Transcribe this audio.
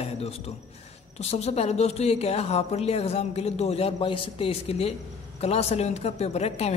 है दोस्तों। तो सबसे पहले दोस्तों ये क्या है, half yearly exam के लिए 2022 से 23 के लिए क्लास 11 का पेपर है।